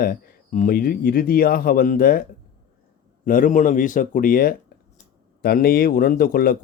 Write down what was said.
இறுதியாக வந்த நறுமணம் வீசக்கூடிய தன்னையே உணர்ந்து கொள்ள.